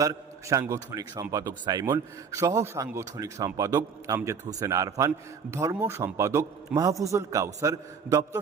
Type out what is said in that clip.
সাংগঠনিক সম্পাদক সাইমন, সহ সাংগঠনিক সম্পাদক আমজাদ হোসেন আরফান, ধর্ম সম্পাদক মাহফুজুল কাউসার, দপ্তর।